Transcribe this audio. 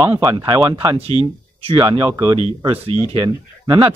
往返台湾探亲，居然要隔离21天。那。